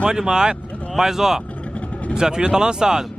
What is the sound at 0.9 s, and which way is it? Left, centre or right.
Speech, centre.